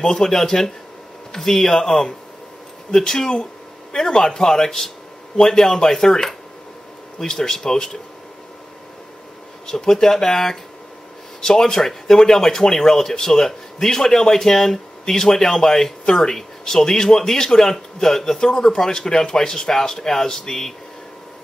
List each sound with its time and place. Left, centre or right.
0.0 s speech: left
3.9 s speech: left
9.7 s speech: centre
18.4 s speech: left